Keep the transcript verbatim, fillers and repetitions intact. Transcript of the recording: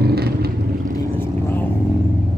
It's brown.